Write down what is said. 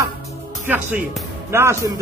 شخصية. ناس.